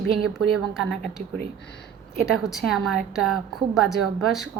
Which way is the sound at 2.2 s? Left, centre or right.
Centre.